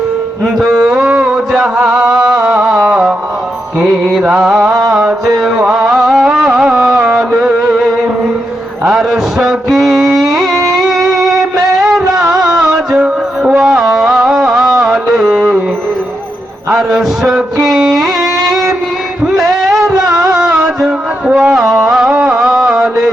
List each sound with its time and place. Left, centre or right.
0.4 s mantra: centre
3.8 s music: centre
4.2 s music: centre
8.8 s mantra: centre
10.3 s music: centre
16.6 s music: centre
19.3 s music: centre
21.5 s music: centre